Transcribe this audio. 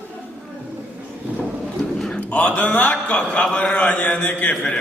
Однако, Хавронія Никифорівна.